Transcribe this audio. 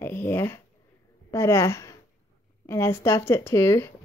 Right here. But, and I stuffed it too.